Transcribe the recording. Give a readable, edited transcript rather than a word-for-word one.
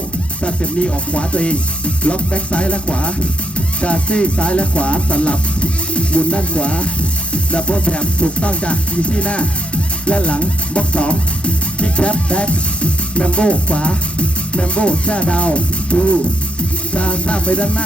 Step knee ออกขวาตัวเอง ล็อก back ซ้ายและขวา chassé ซ้ายและขวาสลับ หมุนด้านขวา double tap ถูกต้องจ้ะ easy หน้า และหลังบล็อกสอง kick tap back mambo ขวา mambo cha down two salsa ไปด้านหน้า